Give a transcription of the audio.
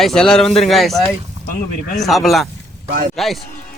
Guys எல்லாரும் வந்துருங்க guys, சாப்பிடலாம் கைஸ்.